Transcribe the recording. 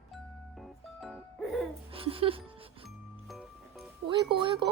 어이구 어이구.